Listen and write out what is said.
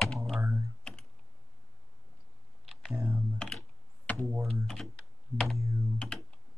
R M 4 U.